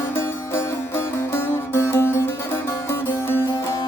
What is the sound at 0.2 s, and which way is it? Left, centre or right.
Music, left.